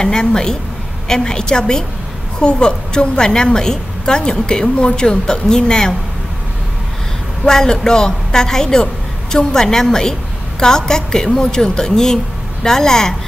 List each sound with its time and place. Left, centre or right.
0.0 s a woman's voice: centre
7.4 s a woman's voice: centre